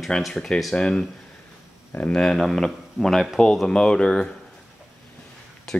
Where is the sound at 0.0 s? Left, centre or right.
Centre.